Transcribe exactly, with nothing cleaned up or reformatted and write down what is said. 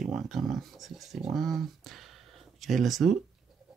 One, come on, sixty-one. Okay, let's do.